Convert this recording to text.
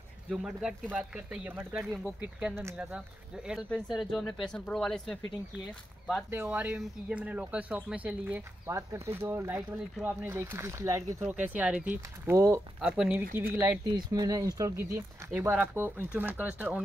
जो मडगार्ड की बात करते हैं, ये मडगार्ड भी हमको किट के अंदर मिला था। जो एयर सस्पेंसर है जो हमने पैशन प्रो वाले इसमें फिटिंग की है। बात है ORVM की, ये मैंने लोकल शॉप में से ली है। बात करते जो लाइट वाली थ्रो आपने देखी थी, इसकी लाइट की थ्रो कैसी आ रही थी, वो आपको नीवी कीवी की लाइट थी, इसमें मैंने इंस्टॉल की थी। एक बार आपको instrument cluster on.